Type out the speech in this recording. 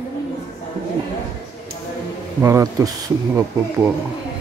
500 ora apa-apa.